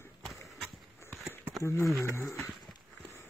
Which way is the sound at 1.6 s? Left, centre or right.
Left.